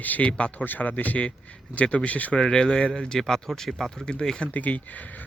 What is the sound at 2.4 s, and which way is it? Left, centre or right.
Speech, centre.